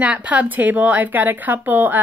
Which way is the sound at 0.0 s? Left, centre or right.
Centre.